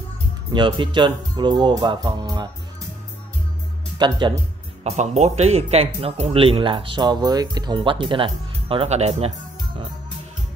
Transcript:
Nhờ phía trên logo và phần canh chỉnh và phần bố trí kênh nó cũng liền lạc so với cái thùng vách như thế này, nó rất là đẹp nha. Đó.